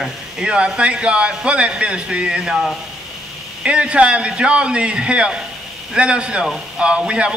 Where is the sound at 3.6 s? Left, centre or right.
Right.